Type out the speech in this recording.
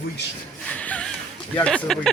Вийшло? Як це вийшло?